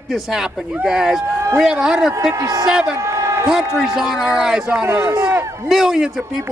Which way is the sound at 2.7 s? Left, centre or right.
Centre.